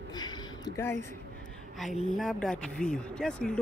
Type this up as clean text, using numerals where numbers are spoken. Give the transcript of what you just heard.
Guys, I love that view. Just look.